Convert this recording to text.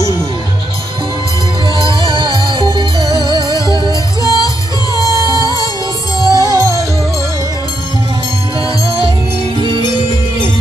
Dulu.